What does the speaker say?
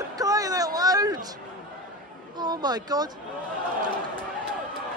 Crying out loud! Oh my God.